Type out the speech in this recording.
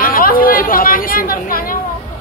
Itu HP-nya simpen.